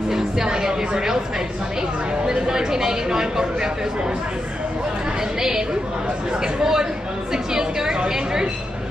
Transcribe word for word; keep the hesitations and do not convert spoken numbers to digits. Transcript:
Instead of selling it, everyone else made the money. And then in nineteen eighty-nine, got our first wine. And then, skip forward six years ago, Andrew.